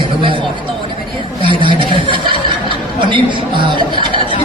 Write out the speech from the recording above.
ด้วย ขอพี่โตได้ไหมเนี่ย ได้ได้ได้ วันนี้พี่